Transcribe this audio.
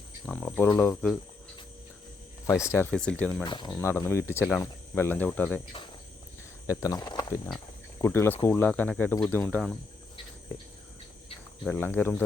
നമ്മളെപ്പോലുള്ളവർക്ക് 5 star facility ഒന്നും വേണ്ട, ഒന്ന് നടന്ന് വീട്ടിൽ ചെല്ലണം, വെള്ളം ചവിട്ടാതെ എത്തണം. പിന്നെ കുട്ടികളെ സ്കൂളിലാക്കാനൊക്കെ ആയിട്ട് ബുദ്ധിമുട്ടാണ്. വെള്ളം കയറും.